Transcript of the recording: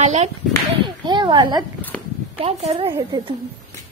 बालक, हे बालक, क्या कर रहे थे तुम?